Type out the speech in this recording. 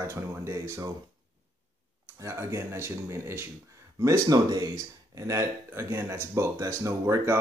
21 days. So again, that shouldn't be an issue. Miss no days, and that, again, that's both. That's no workout.